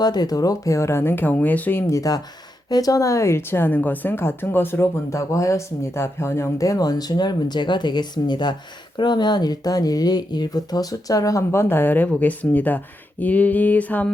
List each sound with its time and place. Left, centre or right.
0.0 s a woman's voice: left
1.9 s a woman's voice: left
5.1 s speech: left
11.5 s a woman's voice: left